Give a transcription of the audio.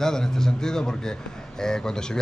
En este sentido, porque cuando subí.